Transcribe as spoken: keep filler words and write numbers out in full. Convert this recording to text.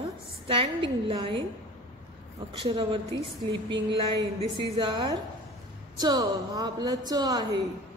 Standing line, अक्षरावरती sleeping line. This is our च. हा आपला च आहे.